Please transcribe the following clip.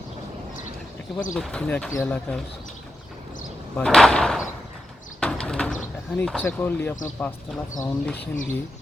একেবারে দক্ষিণে একটি এলাকার বাড়ি। তো এখানে ইচ্ছা করলে আপনার পাঁচতলা ফাউন্ডেশন দিয়ে।